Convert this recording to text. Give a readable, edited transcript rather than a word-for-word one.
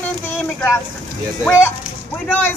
The immigrants. Yes, we know.